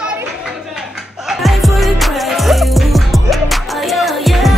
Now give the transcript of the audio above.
Cry for you, cry for you. Oh yeah, yeah.